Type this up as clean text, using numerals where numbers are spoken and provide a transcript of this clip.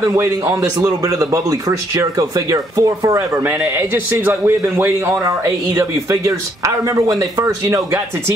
Been waiting on this little bit of the bubbly Chris Jericho figure for forever, man. It just seems like we have been waiting on our AEW figures. I remember when they first, you know, got to